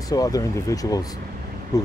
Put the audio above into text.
Also other individuals who